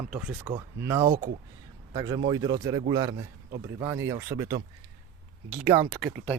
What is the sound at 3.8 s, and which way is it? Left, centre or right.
Speech, centre.